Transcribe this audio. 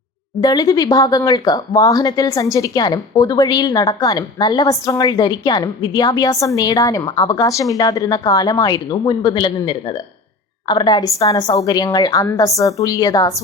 ദളിത് വിഭാഗങ്ങൾക്ക് വാഹനത്തിൽ സഞ്ചരിക്കാനും പൊതുവഴിയിൽ നടക്കാനും നല്ല വസ്ത്രങ്ങൾ ധരിക്കാനും വിദ്യാഭ്യാസം നേടാനും അവകാശമില്ലാതിരുന്ന കാലമായിരുന്നു മുൻപ് നിലനിന്നിരുന്നത്. അവരുടെ അടിസ്ഥാന സൗകര്യങ്ങൾ, അന്തസ്സ്, തുല്യത,